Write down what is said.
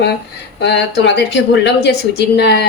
তোমাদেরকে বললাম যে সুজির না।